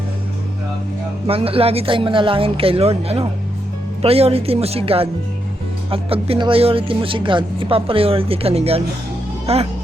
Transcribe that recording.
Lagi tayong manalangin kay Lord. Ano? Priority mo si God. At pag pinriority mo si God, ipapriority ka ni God. Ha?